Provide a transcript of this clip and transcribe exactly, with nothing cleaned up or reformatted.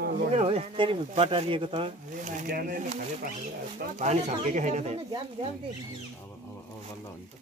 किन हो यसरी बटारिएको त? पानी छम्केकै छैन त। अब अब अब बल्ल हुन्छ।